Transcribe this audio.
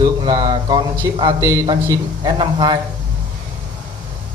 Sử dụng là con chip AT89S52.